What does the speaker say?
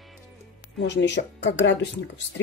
Можно еще как градусник.